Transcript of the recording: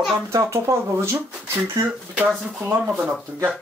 Oradan bir tane top al babacığım. Çünkü bir tanesini kullanmadan attın. Gel.